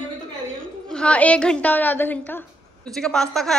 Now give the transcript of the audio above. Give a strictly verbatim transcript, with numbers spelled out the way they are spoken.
हाँ, एक घंटा और आधा घंटा। तुझे का पास्ता खाया।